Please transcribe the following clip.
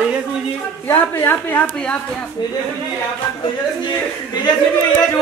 यहाँ पे यहाँ पे यहाँ पे यहाँ पे यहाँ पे। तेजस्वी जी।